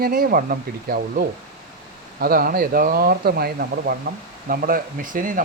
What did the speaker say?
ഇങ്ങനെ വണ്ണം പിടിക്കാവുള്ളൂ. അതാണ് യഥാർത്ഥമായി നമ്മൾ വണ്ണം നമ്മുടെ മിഷനി.